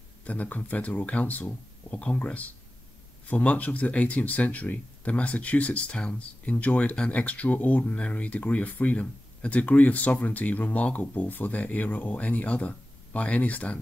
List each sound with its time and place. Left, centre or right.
0.2 s speech: left